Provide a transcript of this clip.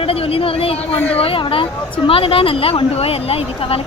ജോലി എന്ന് പറഞ്ഞാൽ ഇത് കൊണ്ടുപോയി അവിടെ ചുമ്മാ ഇടാനല്ല, കൊണ്ടുപോയല്ല ഇത്.